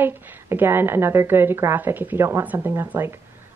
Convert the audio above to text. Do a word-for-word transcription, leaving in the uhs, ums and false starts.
Again, another good graphic if you don't want something that's like